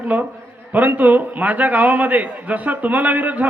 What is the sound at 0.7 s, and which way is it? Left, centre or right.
A man's voice, right.